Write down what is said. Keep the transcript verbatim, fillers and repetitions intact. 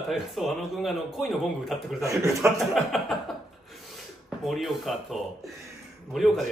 そう、あの君があの恋のゴング歌ってくれたの。盛岡と盛岡で。